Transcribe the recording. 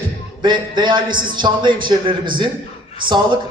Ve değerli siz Çanlı hemşerilerimizin sağlık